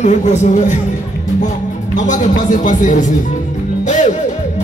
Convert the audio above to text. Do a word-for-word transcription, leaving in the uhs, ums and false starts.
Don kosɛbɛ. Bon, an b'a kɛ passe passe. Merci. Ee.